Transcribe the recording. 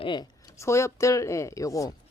예, 소엽들, 예, 요거.